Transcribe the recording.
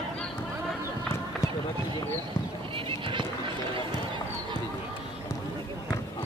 इसको रख दीजिए भैया।